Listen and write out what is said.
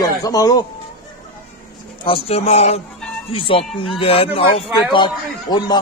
Sag mal hallo. Hast du mal, die Socken werden aufgepackt und machen.